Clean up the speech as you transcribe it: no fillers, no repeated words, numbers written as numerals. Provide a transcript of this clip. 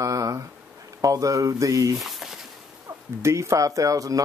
Although the D5000